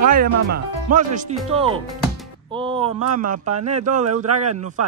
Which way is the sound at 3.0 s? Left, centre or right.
Right.